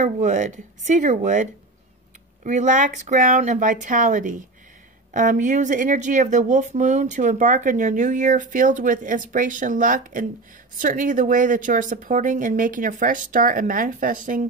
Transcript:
Cedarwood, relax, ground, and vitality. Use the energy of the wolf moon to embark on your new year filled with inspiration, luck, and certainly the way that you are supporting and making a fresh start and manifesting.